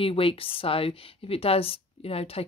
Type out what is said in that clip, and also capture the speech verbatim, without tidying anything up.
Weeks, so if it does, you know, take